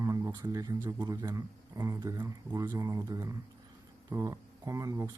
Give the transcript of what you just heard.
Comment বক্সে লিখেন যে গুরু দেন, অনুমতি দেন, গুরুজি অনুমতি দেন। তো কমেন্ট বক্সে।